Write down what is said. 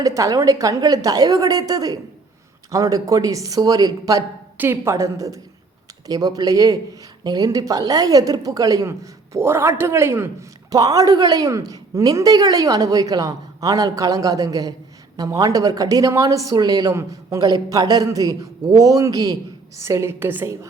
தலைவனுடைய கண்களில் தயவு கிடைத்தது. அவனுடைய கொடி சுவரில் பற்றி படர்ந்தது. தேவ பிள்ளையே, நீங்கள் இன்று பல எதிர்ப்புகளையும் போராட்டங்களையும் பாடுகளையும் நிந்தைகளையும் அனுபவிக்கலாம். ஆனால் கலங்காதுங்க. நம் ஆண்டவர் கடினமான சூழ்நிலையிலும் உங்களை படர்ந்து ஓங்கி செழிக்க செய்வார்.